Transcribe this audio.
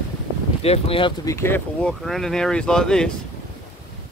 You definitely have to be careful walking around in areas like this.